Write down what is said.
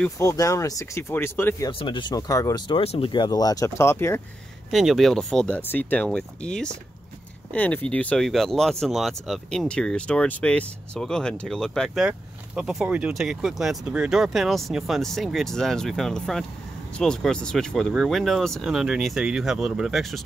Do fold down on a 60-40 split if you have some additional cargo to store. Simply grab the latch up top here, and you'll be able to fold that seat down with ease. And if you do so, you've got lots and lots of interior storage space. So we'll go ahead and take a look back there. But before we do, take a quick glance at the rear door panels, and you'll find the same great design as we found in the front, as well as, of course, the switch for the rear windows. And underneath there, you do have a little bit of extra